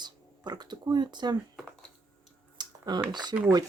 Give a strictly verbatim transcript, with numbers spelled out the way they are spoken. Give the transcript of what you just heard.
Практикую це сьогодні.